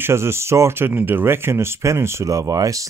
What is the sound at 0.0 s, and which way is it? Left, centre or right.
Speech, right.